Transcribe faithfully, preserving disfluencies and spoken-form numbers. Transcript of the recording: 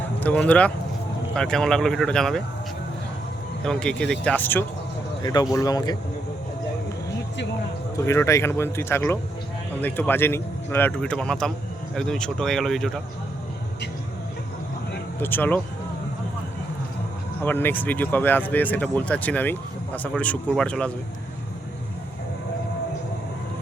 তো বন্ধুরা, আর কেমন লাগলো ভিডিওটা জানাবে এবং কে কে দেখতে আসছো এটাও বলবে আমাকে। তো ভিডিওটা এখানে পর্যন্তই থাকলো। আমাদের একটু বাজেনি, নাহলে একটু ভিডিও বানাতাম, একদমই ছোটো হয়ে গেল ভিডিওটা। তো চলো, আবার নেক্সট ভিডিও কবে আসবে সেটা বলতে পারছি না আমি, আশা করি শুক্রবার চলে আসবে।